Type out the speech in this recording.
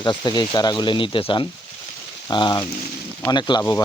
কাছ থেকে এই চারাগুলো নিতে চান, অনেক লাভবান।